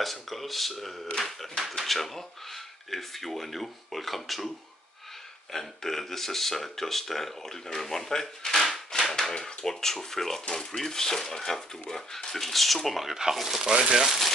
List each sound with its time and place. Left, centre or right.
0.0 s speech: centre
5.5 s speech: centre
8.6 s a sound: centre
9.3 s speech: centre
10.5 s speech: centre